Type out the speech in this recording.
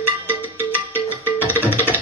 (no speech)